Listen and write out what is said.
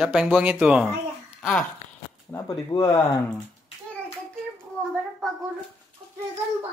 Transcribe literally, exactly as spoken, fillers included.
Siapa yang buang itu? Ayah. Ah, kenapa dibuang? Tidak, saya tidak buang, baru Pak Guru. Pegang.